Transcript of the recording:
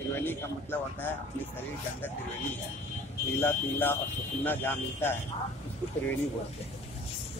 त्रिवेणी का मतलब होता है अपने शरीर के अंदर त्रिवेणी है, नीला पीला और सुषुम्ना जहाँ मिलता है उसको त्रिवेणी बोलते हैं।